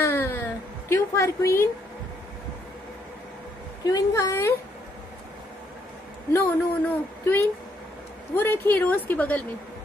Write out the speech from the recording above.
Q for queen. Queen कहाँ है? No no no, queen वो रखी रोज के बगल में।